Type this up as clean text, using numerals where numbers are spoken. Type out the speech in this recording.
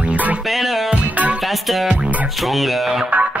Better, faster, stronger.